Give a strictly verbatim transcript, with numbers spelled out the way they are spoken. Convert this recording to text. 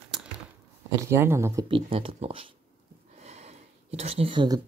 Реально накопить на этот нож. И то, что